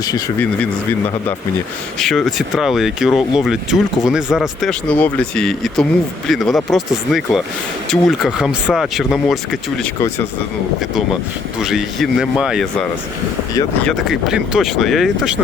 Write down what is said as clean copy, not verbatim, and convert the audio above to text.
Точніше, він нагадав мені, що ці трали, які ловлять тюльку, вони зараз теж не ловлять її. І тому, блін, вона просто зникла. Тюлька, хамса, чорноморська тюлечка, оця, ну, відома дуже, її немає зараз. Я такий, блін, точно, я її точно.